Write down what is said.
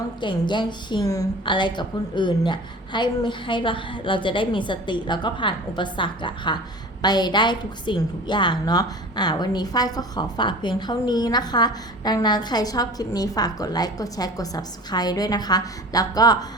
แข่งแย่งชิงอะไรกับคนอื่นเนี่ยให้เราจะได้มีสติแล้วก็ผ่านอุปสรรคอะค่ะ ไปได้ทุกสิ่งทุกอย่างเนาะวันนี้ฝ้ายก็ขอฝากเพียงเท่านี้นะคะ ดังนั้นใครชอบคลิปนี้ฝากกดไลค์ กดแชร์ กด Subscribe ด้วยนะคะ แล้วก็